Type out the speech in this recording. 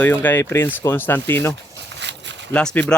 Ito yung kay Prince Constantino. Last February.